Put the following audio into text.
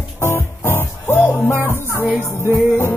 Who might just raise the dead.